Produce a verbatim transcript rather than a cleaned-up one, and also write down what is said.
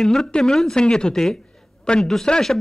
नृत्य मिळून संगीत होते, पण दुसरा शब्द.